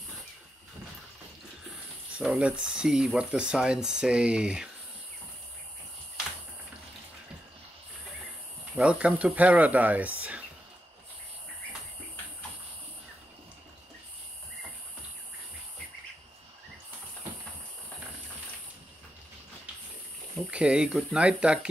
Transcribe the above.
So let's see what the signs say. Welcome to paradise. Okay, good night, ducky.